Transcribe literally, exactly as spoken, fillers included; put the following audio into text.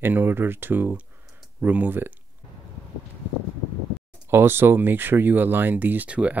in order to remove it. Also, make sure you align these two